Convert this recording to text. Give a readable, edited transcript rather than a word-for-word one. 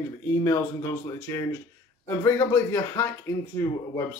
The emails can constantly change. And for example, if you hack into a website,